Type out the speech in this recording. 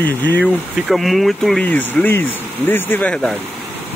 Rio, fica muito liso, liso, liso de verdade.